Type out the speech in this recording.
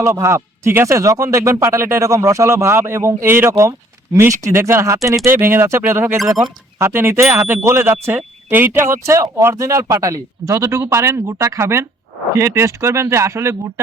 ভাব, ঠিক আছে? যখন দেখবেন পাটালিটা এরকম রসালো ভাব এবং এইরকম মিষ্টি, দেখছেন হাতে নিতেই ভেঙে যাচ্ছে। প্রিয় দর্শক, এই যে দেখুন হাতে নিতে হাতে গলে যাচ্ছে, এইটা হচ্ছে অরিজিনাল পাটালি। যতটুকু পারেন গুড়টা খাবেন, খেয়ে টেস্ট করবেন যে আসলে গুড়টা।